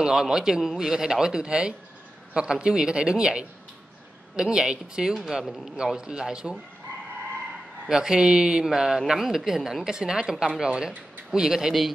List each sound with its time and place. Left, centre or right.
0.0 s speech: centre
7.9 s speech: centre